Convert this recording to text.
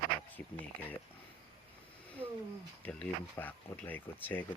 ำหรับคลิปนี้ก็ อย่าลืมฝากกดไลค์กดแชร์กด